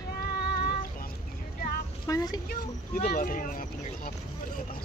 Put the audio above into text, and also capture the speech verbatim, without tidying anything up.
Mana sih? Itu loh ada yang mengapung kayak sapu.